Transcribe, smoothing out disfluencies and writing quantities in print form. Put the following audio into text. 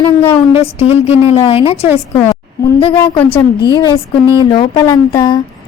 ఉండే స్టీల్ గిన్నెలో అయినా చేసుకోవాలి. ముందుగా కొంచెం గీ వేసుకుని లోపలంతా.